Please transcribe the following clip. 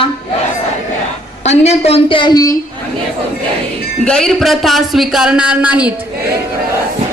अन्य कोणत्याही गैरप्रथा स्वीकारणार नाहीत.